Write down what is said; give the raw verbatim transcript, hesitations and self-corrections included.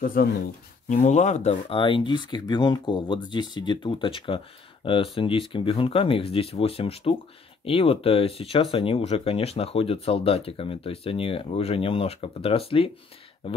Сказанул. Не мулардов, а индийских бегунков. Вот здесь сидит уточка с индийскими бегунками, их здесь восемь штук. И вот сейчас они уже, конечно, ходят солдатиками, то есть они уже немножко подросли.